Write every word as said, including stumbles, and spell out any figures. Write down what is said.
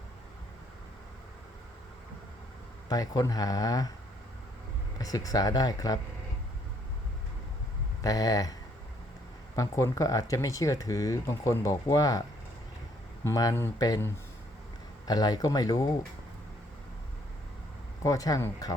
ไปค้นหา ไปศึกษาได้ครับ แต่บางคนก็อาจจะไม่เชื่อถือ บางคนบอกว่ามันเป็นอะไรก็ไม่รู้ ก็ช่างเขา